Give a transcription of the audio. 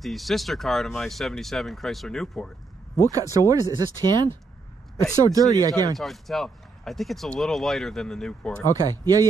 The sister car to my 77 Chrysler Newport. So what is it? Is this tan? It's so dirty, I can't. It's hard to tell. I think it's a little lighter than the Newport. Okay. Yeah.